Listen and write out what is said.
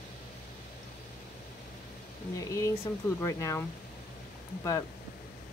And they're eating some food right now, but